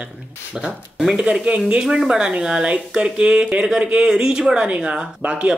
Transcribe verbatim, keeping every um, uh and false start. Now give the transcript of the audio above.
करने का बताओ? कमेंट करके एंगेजमेंट बढ़ाने का, लाइक करके, शेयर करके रीच बढ़ाने का। बाकी।